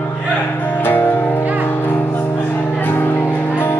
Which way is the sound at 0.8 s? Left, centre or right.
Left.